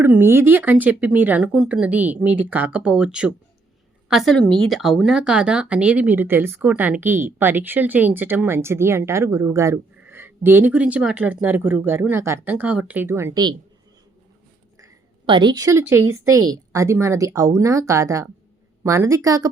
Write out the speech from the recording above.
ఇప్పుడు మీది అని చెప్పి మీరు అనుకుంటున్నది మీది కాకపోవచ్చు. అసలు మీది అవునా కాదా అనేది మీరు తెలుసుకోవటానికి పరీక్షలు చేయించటం మంచిది అంటారు గురువుగారు. దేని గురించి మాట్లాడుతున్నారు గురువుగారు, నాకు అర్థం కావట్లేదు అంటే, పరీక్షలు చేయిస్తే అది మనది అవునా కాదా, మనది కాక.